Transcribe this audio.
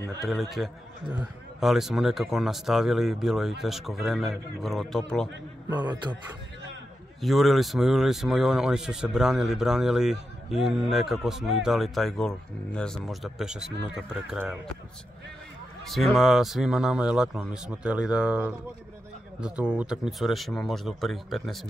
Neprilike, Da. Ali smo nekako nastavili, bilo je i teško vreme, vrlo toplo. Malo toplo. Jurili smo, jurili smo i oni su se branili, branili i nekako smo i dali taj gol, ne znam, možda 5-6 minuta pre kraja utakmice. Svima nama je laknuo, mi smo hteli da tu utakmicu rešimo možda u prvih 15